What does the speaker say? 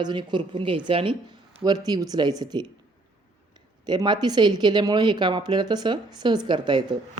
बाजूने खुरपून घ्यायचं आणि वरती उचलायचं ते. ते माती सैल केल्यामुळं हे काम आपल्याला तसं सहज करता येतं.